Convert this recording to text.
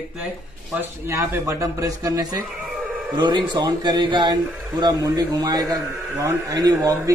देखते हैं। फर्स्ट यहाँ पे बटन प्रेस करने से रोरिंग साउंड करेगा एंड पूरा मुंडी घुमाएगा राउंड एंड ये वॉक भी।